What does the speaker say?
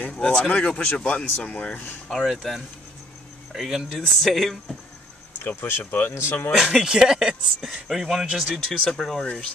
Well, I'm gonna go push a button somewhere. Alright then. Are you gonna do the same? Go push a button somewhere? Yes! Or you want to just do two separate orders?